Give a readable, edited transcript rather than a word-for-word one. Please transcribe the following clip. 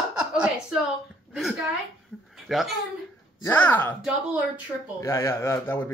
Okay, so this guy. Yeah. And so double or triple. Yeah, that would be.